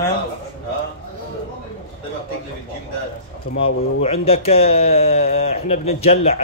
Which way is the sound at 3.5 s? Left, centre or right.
Centre.